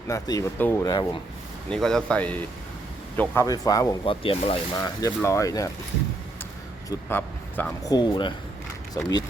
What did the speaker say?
นะ4ประตูนะครับผมนี่ก็จะใส่ จกพับไฟฟ้าผมก็เตรียมอะไรมาเรียบร้อยนะครับ ชุดพับ3คู่นะ สวิตช์